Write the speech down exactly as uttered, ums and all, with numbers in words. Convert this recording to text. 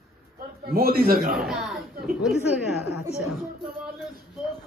मोदी सरकार। मोदी सरकार, अच्छा।